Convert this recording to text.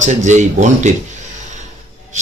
যেই বোনটির।